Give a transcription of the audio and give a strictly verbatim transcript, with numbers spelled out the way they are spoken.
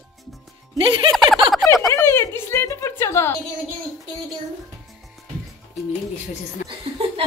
Nereye? Nereye? Dişlerini fırçala. Emir'in diş fırçasını.